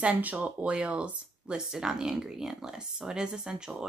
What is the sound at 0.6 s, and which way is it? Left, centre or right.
Speech, right.